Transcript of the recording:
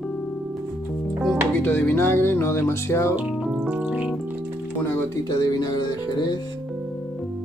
Un poquito de vinagre, no demasiado. Una gotita de vinagre de Jerez.